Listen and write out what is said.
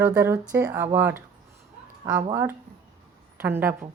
Weather হচ্ছে, আবার আবার ঠান্ডা।